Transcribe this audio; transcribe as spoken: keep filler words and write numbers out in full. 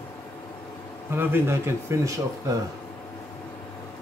I don't think I can finish off the.